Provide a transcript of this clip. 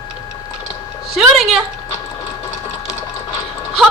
Shooting you!